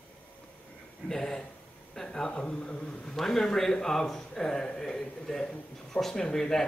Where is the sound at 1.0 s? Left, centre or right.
Centre.